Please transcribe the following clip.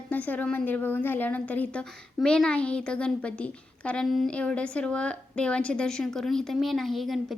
सर्व मंदिर बघून झाल्यानंतर इथं मेन आहे इथं गणपती, कारण एवढं सर्व देवांचे दर्शन करून इथं मेन आहे गणपती.